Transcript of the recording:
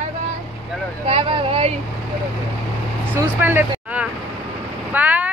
Bye bye bye bye भाई, shoes पहन लेते हैं। हाँ बाय।